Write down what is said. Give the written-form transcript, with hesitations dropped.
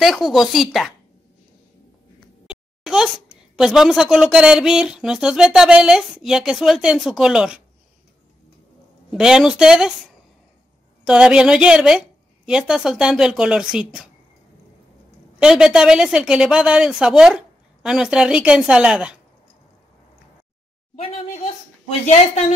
Esté jugosita. Amigos, pues vamos a colocar a hervir nuestros betabeles y a que suelten su color. Vean ustedes, todavía no hierve y ya está soltando el colorcito. El betabel es el que le va a dar el sabor a nuestra rica ensalada. Bueno amigos, pues ya están.